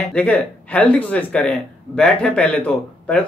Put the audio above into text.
देखिए, health exercise करें, बैठे पहले तो।